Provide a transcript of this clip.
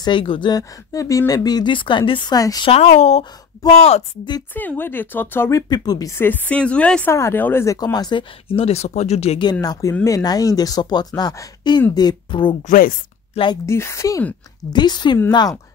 Say e go do maybe this kind sha o. But the thing wey dey totori people be say since wey Sarah dey always dey come and say e no dey support Judy again, na Queen May na im dey support now, im dey progress. Like the film, this film now.